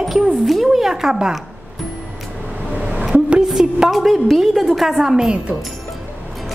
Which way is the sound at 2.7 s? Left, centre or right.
Right.